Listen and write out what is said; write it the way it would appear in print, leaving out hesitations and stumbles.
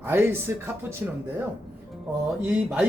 아이스 카푸치노인데요. 이